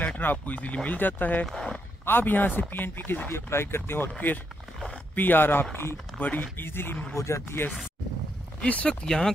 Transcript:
Letter आपको easily मिल जाता है। आप यहाँ से PNP के ज़रिए अप्लाई करते हैं और फिर PR आपकी बड़ी इजीली हो जाती है। इस वक्त यहाँ।